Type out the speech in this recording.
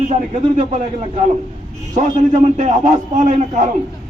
దానికి ఎదురు దెబ్బ తగిలిన కాలం, సోషలిజం అంటే అబాస్ పాలైన కాలం.